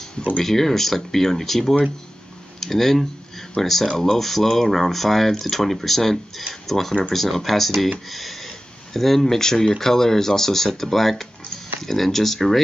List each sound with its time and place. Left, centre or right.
0.4 s speech: centre